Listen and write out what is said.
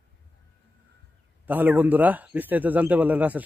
তাহলে বন্ধুরা বিস্তারিত জানতে পারলেন রাসেল।